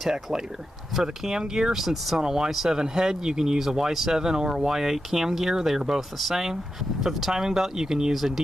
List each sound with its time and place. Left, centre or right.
0.1 s speech: centre
8.1 s speech: centre